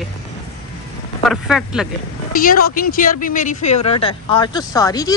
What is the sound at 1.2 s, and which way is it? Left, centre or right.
Speech, centre.